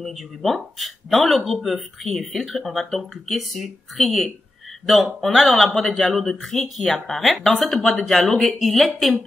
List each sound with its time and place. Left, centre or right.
0.0 s speech: centre